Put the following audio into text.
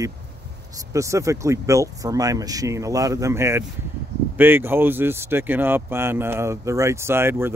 Specifically built for my machine. A lot of them had big hoses sticking up on the right side where the